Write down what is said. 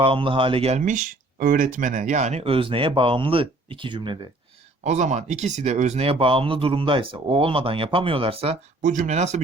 Bağımlı hale gelmiş? Öğretmene, yani özneye bağımlı iki cümlede. O zaman ikisi de özneye bağımlı durumdaysa, o olmadan yapamıyorlarsa bu cümle nasıl bir